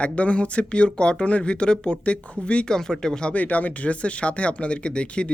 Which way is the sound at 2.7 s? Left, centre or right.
Centre.